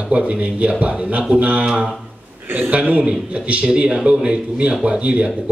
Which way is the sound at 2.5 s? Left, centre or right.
Right.